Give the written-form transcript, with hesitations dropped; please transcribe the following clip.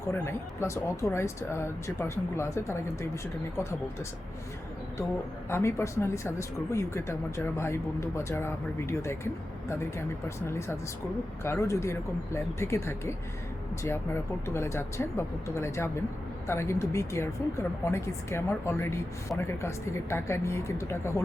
করে নাই, plus authorised যে পার্সনগুলো আছে তারা কিন্তু এই বিষয়টা নিয়ে কথা বলতেছে। তো আমি পার্সোনালি সাজেস্ট করবো, ইউকেতে আমার যারা ভাই বন্ধু বা যারা আমার ভিডিও দেখেন তাদেরকে আমি পার্সোনালি সাজেস্ট করবো, কারও যদি এরকম প্ল্যান থেকে থাকে যে আপনারা পর্তুগালে যাচ্ছেন বা পর্তুগালে যাবেন, তারা কিন্তু বি কেয়ারফুল, কারণ অনেক স্ক্যামার অলরেডি অনেকের কাছ থেকে টাকা নিয়ে কিন্তু টাকা হোল্ড।